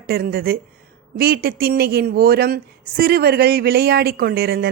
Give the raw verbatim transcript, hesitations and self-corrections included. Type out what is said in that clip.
இருந்தது. வீட்டு திண்ணையின் ஓரம் சிறுவர்கள் விளையாடிக் கொண்டிருந்தனர்.